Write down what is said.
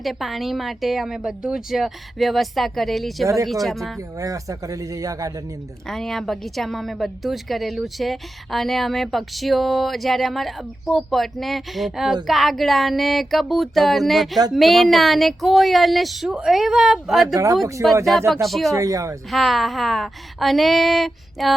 પાણી માટે અમે બધું જ વ્યવસ્થા કરેલી છે દરેક બગીચામાં. જગ્યાએ વ્યવસ્થા કરેલી છે આ ગાર્ડનની અંદર. અને આ બગીચામાં અમે બધું જ કરેલું છે અને અમે પક્ષીઓ જ્યારે અમારા પોપટ ને પોપટ. કાગડા ને કબૂતર ને બધા જ તમામ મેના ને કોયલ ને શું એવા અદ્ભુત ઘણા પક્ષીઓ, બધા જાત જાતના પક્ષીઓ પક્ષીઓ અહીંયા આવે છે. હા, અને.